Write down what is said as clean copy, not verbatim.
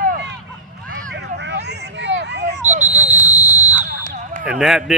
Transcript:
And that